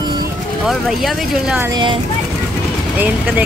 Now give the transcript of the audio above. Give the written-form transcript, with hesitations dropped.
और भैया भी झूलने वाले हैं, इनको देख।